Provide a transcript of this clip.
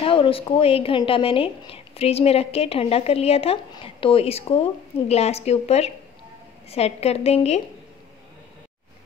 और उसको 1 घंटा मैंने फ्रिज में रख के ठंडा कर लिया था। तो इसको ग्लास के ऊपर सेट कर देंगे।